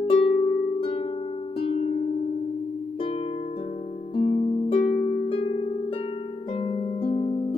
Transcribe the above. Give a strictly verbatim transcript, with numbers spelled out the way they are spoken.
(no speech)